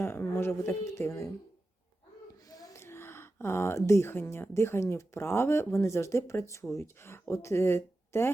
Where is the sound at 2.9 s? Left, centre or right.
Left.